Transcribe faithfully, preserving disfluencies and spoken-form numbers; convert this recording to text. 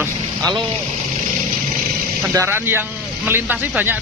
Kalau kendaraan yang melintasi banyak.